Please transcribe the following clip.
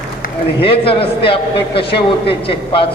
आणि हेच रस्ते आपले कसे होते चेक 5.